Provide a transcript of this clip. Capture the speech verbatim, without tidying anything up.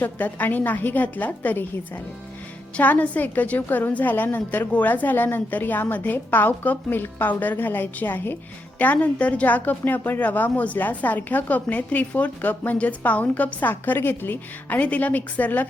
शकतात आणि नाही घातला तरीही चालेल. छान असं एकजीव करून झाल्यानंतर, गोळा झाल्यानंतर यामध्ये पाव cup milk powder घालायची आहे. त्यानंतर ज्या कपने आपण रवा मोजला सारख्या कपने three fourth cup म्हणजेच पाऊण कप साखर घेतली आणि तिला मिक्सरला.